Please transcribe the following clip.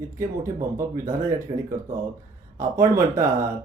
इतके मोठे भंपक विधानं या ठिकाणी करतो आहोत. आपण म्हणतात.